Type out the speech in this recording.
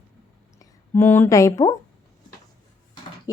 Moon type.